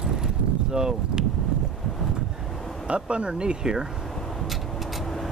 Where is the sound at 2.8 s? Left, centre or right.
Right.